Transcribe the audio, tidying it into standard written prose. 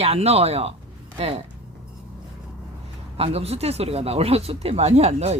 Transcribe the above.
안 넣어요. 예. 방금 수태 소리가 나올라. 수태 많이 안 넣어요.